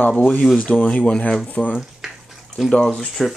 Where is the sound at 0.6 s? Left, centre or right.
Left.